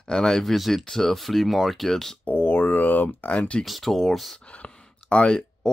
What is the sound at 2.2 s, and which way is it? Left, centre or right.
Speech, left.